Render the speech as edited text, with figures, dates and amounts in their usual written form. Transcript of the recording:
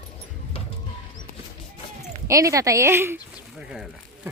ఏంటి తాతయ్య?